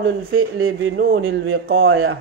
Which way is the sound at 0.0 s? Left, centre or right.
Right.